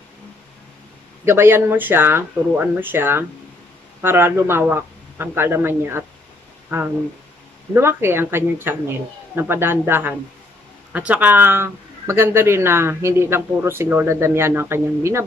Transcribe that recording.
Gabayan mo siya, turuan mo siya para lumawak ang kaalaman niya at lumaki ang kanyang channel ng padahan-dahan. At saka maganda rin na hindi lang puro si Lola Damiana ang kanyang.